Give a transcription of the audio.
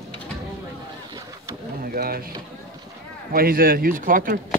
Oh my gosh. Why, he's a huge collector?